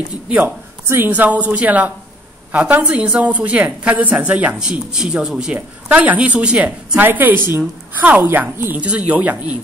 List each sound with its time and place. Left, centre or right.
0.8 s a woman's voice: right
4.6 s speech: centre
7.0 s a woman's voice: right
8.7 s a woman's voice: centre